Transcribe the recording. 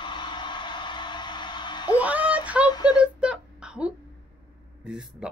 What? How could it stop? How? This is not.